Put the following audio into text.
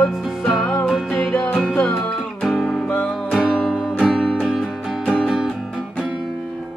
Sesal tidak kemau.